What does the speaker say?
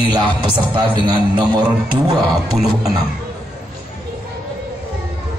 Inilah peserta dengan nomor 26.